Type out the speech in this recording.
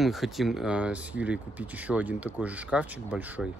Мы хотим с Юлей купить еще один такой же шкафчик большой.